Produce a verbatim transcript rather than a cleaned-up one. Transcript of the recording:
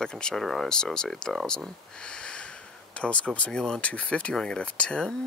Second shutter I S O is eight thousand. Telescope's Mewlon two fifty running at f ten.